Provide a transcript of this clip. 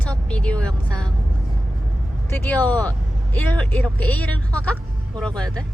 첫 비디오 영상. 드디어 이렇게 1화각? 뭐라고 해야 돼?